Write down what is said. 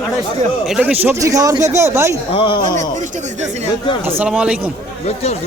এটা কি সবজি খাওয়ার পেঁপে ভাই? আসসালামু আলাইকুম।